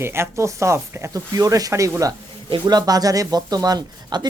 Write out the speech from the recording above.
এত সফট, এত পিওরের শাড়ি এগুলা বাজারে বর্তমান আপনি।